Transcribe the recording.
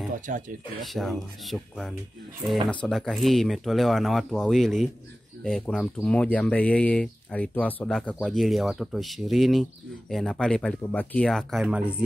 Wachache tu. Inshallah, shukrani. Na sadaka hii imetolewa na watu wawili. Kuna mtu mmoja ambaye yeye alitoa sadaka kwa ajili ya watoto 20, na pale palipobakia akamalizia.